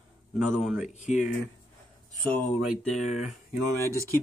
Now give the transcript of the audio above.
Another one right here. So right there, you know what I mean? I just keep